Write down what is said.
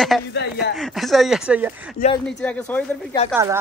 सही है, सही है यार। नीचे जाके सो, इधर फिर क्या कर रहा।